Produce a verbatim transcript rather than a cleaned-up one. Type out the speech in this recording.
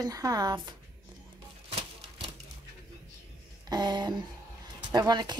In half. Um, I want to keep.